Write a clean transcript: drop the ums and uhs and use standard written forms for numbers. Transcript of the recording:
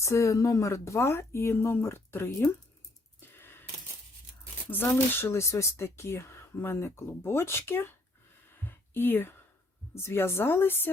Це номер 2 і номер 3. Залишились ось такі в мене клубочки і зв'язалися.